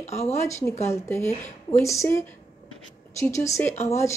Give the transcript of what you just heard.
आवाज़ निकालते हैं वैसे चीज़ों से आवाज़।